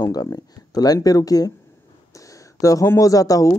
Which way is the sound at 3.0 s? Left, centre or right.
Left.